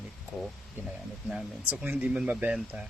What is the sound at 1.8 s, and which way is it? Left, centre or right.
Speech, right.